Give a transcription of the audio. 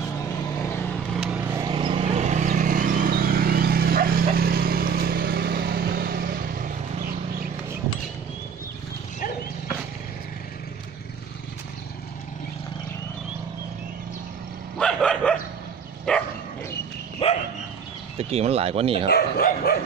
ตะกี้มันหลายกว่านี้ครับ